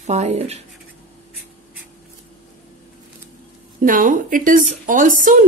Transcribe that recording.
Fire. Now it is also